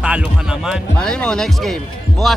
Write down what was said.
Talo ka naman. Malay mo, next game. Bukas.